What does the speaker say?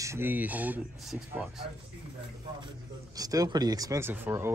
Sheesh. Hold it, $6. Still pretty expensive for an old.